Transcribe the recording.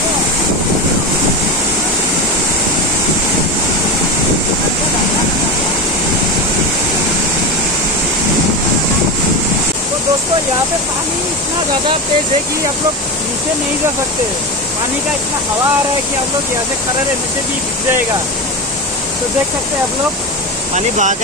तो दोस्तों यहाँ पे पानी इतना ज़्यादा तेज है कि आप लोग नीचे नहीं जा सकते। पानी का इतना हवा आ रहा है कि आप लोग यहाँ से खड़े रहने से भी भीग जाएगा। तो देख सकते हैं आप लोग पानी बहा।